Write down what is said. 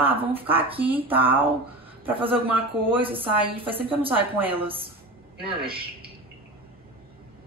Ah, vamos ficar aqui e tal, pra fazer alguma coisa, sair. Faz tempo que eu não saio com elas. Não, mas.